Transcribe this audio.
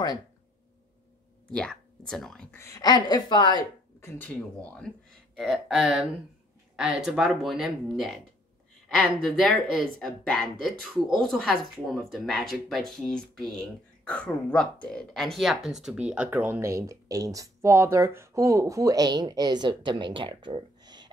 And yeah, it's annoying. And if I continue on, it's about a boy named Ned. And there is a bandit who also has a form of the magic, but he's being corrupted. And he happens to be a girl named Ain's father, who Ain is the main character.